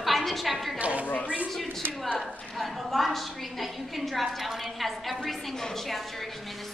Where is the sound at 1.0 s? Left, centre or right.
Left.